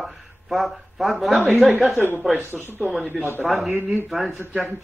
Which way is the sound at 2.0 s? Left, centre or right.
Right.